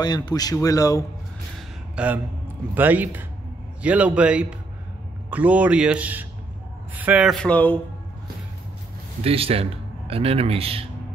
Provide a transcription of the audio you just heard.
Giant Pussy Willow, Babe, Yellow Babe, Glorious, Fairflow. This then, anemones.